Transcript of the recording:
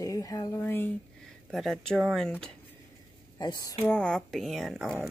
Do Halloween, but I joined a swap in on.